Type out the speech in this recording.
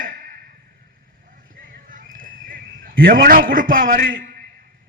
எவனோ கொடுப்பான் வரி.